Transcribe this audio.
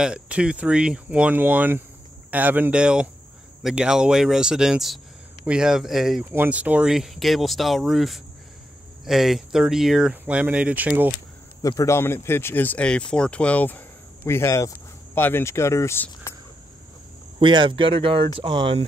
At 2311 Avondale, the Galloway residence, we have a one-story gable style roof, a 30-year laminated shingle. The predominant pitch is a 412. We have 5-inch gutters. We have gutter guards on